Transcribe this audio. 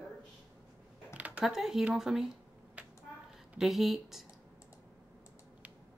Cut that heat on for me. The heat.